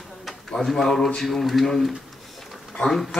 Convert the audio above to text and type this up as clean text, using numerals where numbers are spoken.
마지막으로 지금 우리는 방탄.